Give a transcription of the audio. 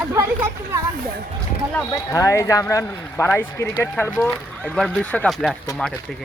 হ্যাঁ, এই যে আমরা বারাইশ ক্রিকেট খেলবো, একবার বিশ্বকাপ আসবো মাঠের থেকে।